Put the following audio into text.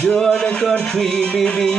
The other country, baby.